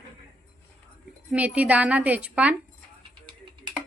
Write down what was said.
मेथी दाना, तेजपान.